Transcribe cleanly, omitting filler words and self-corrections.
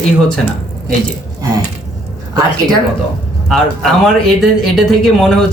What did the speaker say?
হচ্ছে না, এই যে। হ্যাঁ, আর এটার মতো। আর আমার এটা থেকে মনে হচ্ছে।